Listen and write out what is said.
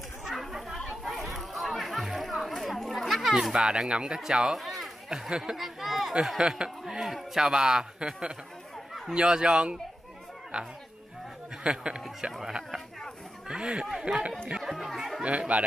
Nhìn bà đang ngắm các cháu. Chào bà. Nho giong. À. Chào bà. Đấy, bà.